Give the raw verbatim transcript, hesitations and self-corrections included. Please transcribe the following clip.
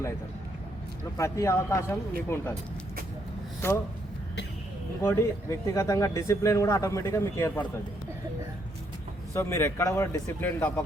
అవుతారు. ఇప్పుడు ప్రతి అవకాశం మీకు ఉంటుంది. సో ఇంకోటి, వ్యక్తిగతంగా డిసిప్లిన్ కూడా ఆటోమేటిక్గా మీకు ఏర్పడుతుంది. సో మీరు ఎక్కడ కూడా డిసిప్లిన్ తప్ప.